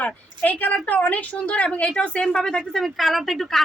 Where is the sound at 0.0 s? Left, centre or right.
Left.